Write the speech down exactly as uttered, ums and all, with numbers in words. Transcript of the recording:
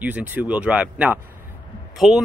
using two-wheel drive. Now, pulling